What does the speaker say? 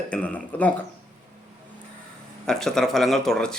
എന്ന് നമുക്ക് നോക്കാം. നക്ഷത്രഫലങ്ങൾ തുടർച്ച.